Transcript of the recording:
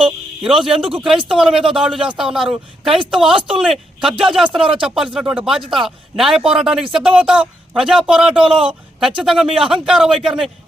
ఈరోజు ఎందుకు క్రైస్తవుల మీద దాడులు చేస్తా ఉన్నారు, క్రైస్తవ ఆస్తుల్ని కబ్జా చేస్తున్నారో చెప్పాల్సినటువంటి బాధ్యత. న్యాయ పోరాటానికి సిద్ధమవుతాం. ప్రజా పోరాటంలో ఖచ్చితంగా మీ అహంకార వైఖరిని